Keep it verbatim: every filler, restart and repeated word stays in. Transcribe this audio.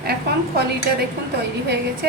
এখন খলিটা দেখুন তৈরি হয়ে গেছে।